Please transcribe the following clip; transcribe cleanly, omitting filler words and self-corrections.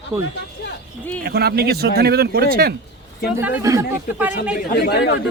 এখন আপনি কি শ্রদ্ধা নিবেদন করেছেন? শ্রদ্ধা নিবেদন করতে পারি নাই।